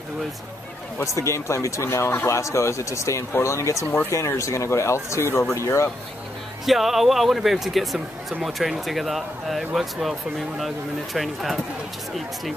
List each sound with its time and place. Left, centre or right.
1.0 s speech: left
6.6 s a man's voice: centre
11.1 s a man's voice: centre